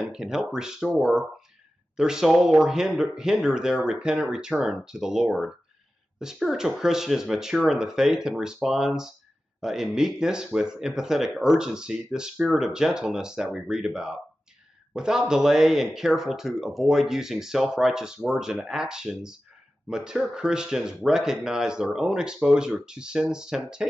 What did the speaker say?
Can help restore their soul or hinder their repentant return to the Lord. The spiritual Christian is mature in the faith and responds in meekness with empathetic urgency, the spirit of gentleness that we read about. Without delay and careful to avoid using self-righteous words and actions, mature Christians recognize their own exposure to sin's temptation.